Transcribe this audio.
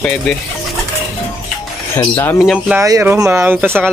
Pwede. Ang dami niyang flyer, oh. Marami pa sa